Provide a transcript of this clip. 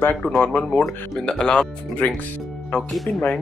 Back to normal mode when the alarm rings. Now keep in mind